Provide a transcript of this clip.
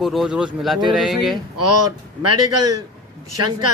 रोज रोज मिलाते रहेंगे। और मेडिकल शंका।